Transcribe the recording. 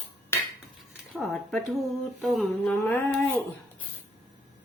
ทอดปลาทูต้มหน่อไม้